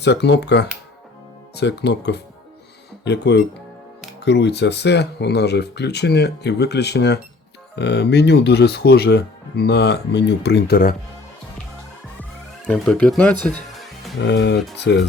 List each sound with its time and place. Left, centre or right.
0.0 s speech: left
12.6 s speech: centre
14.2 s speech: left